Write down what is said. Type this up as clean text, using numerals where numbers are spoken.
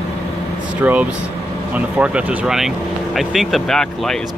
Strobes when the forklift is running. I think the back light is